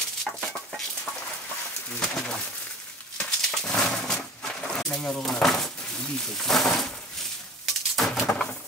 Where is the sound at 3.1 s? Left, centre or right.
Centre.